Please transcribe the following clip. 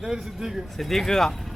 Siddique.